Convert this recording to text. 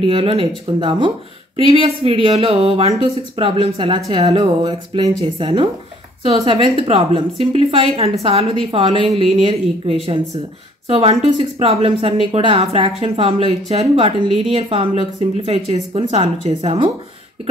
వీడియోలో నేర్చుకుందాము. ప్రీవియస్ వీడియోలో 1 to 6 problems ఎలా చేయాలో ఎక్స్ప్లెయిన్ చేశాను. So seventh problem, simplify and solve the following linear equations. So 1 to 6 problems అన్నీ కూడా ఫ్రాక్షన్ ఫామ్లో ఇచ్చారు. వాటిని లీనియర్ ఫామ్లోకి సింప్లిఫై చేసుకుని సాల్వ్ చేశాము.